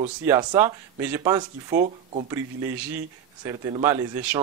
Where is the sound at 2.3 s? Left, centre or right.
Centre.